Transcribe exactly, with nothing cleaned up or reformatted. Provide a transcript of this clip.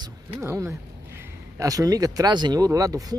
Não, né? As formigas trazem ouro lá do fundo.